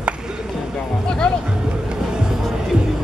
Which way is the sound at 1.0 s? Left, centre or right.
Left.